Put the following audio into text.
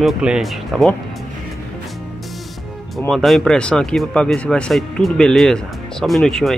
Meu cliente, tá bom? Vou mandar uma impressão aqui para ver se vai sair tudo beleza. Só um minutinho aí.